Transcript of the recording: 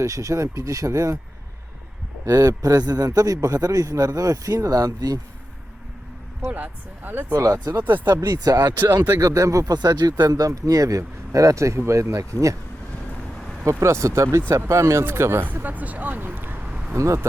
67 51 prezydentowi, bohaterowi narodowej Finlandii. Polacy, ale co? Polacy. No to jest tablica, a czy on tego dębu posadził ten dąb? Nie wiem. Raczej chyba jednak nie. Po prostu tablica pamiątkowa. To jest chyba coś o nim. No tak.